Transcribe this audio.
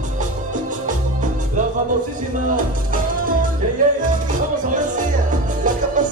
La famosísima Yeye. Vamos a ver.